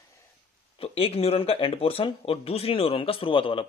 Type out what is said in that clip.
तो एक न्यूरॉन का एंड पोर्शन और दूसरी न्यूरॉन का शुरुआत वाला।